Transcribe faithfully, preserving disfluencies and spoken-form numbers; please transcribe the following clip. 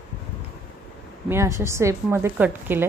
मी अशा शेपमध्ये कट केलं.